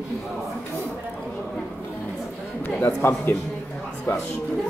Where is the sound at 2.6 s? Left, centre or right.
Left.